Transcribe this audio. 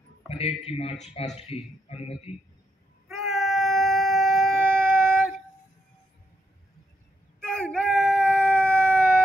Parade की march past की अनुमति।